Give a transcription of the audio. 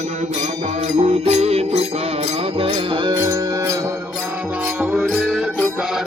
Mauli Tukaram.